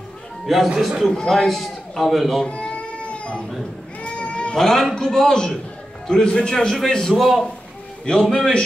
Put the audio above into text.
We ask this through Christ our Lord. Amen. Baranku Boży, który zwyciężyłeś zło i obmyłeś